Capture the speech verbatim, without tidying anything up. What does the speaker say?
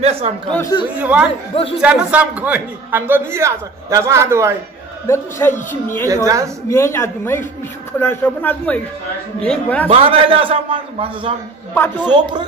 مےٚ سمکھان سُہ یِوان ژےٚ نہٕ سمکھٲنی اَمہِ دۄہ نہٕ یہِ آسان یہِ آسان ہنٛدوارِ۔ مےٚ دوٚپُس ہے یہِ چھِ میٲنۍ میٲنۍ آزمٲیش، یہِ چھُ خۄدا صٲبُن آزمٲیش۔ میٲنۍ گۄناہ۔ بانہٕ آسان منٛزٕ منٛزٕ آسان پتہٕ سوپرٕ۔